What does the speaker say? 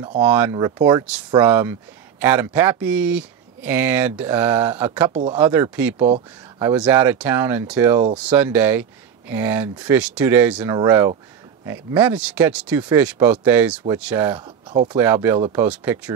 On reports from Adam Pappy and a couple other people. I was out of town until Sunday and fished 2 days in a row. I managed to catch two fish both days, which hopefully I'll be able to post pictures.